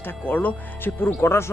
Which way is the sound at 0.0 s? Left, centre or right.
Left.